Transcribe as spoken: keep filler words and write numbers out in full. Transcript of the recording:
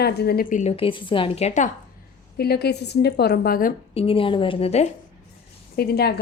ആദ്യം തന്നെ pillow cases കാണിക്കാം കേട്ടോ. പില്ലോ കേസസിന്റെ പുറം ഭാഗം ഇങ്ങനെയാണ് വരുന്നത്. അപ്പോൾ ഇതിന്റെ അകം.